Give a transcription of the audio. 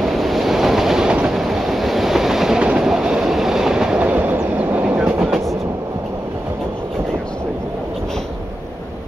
Let me go first.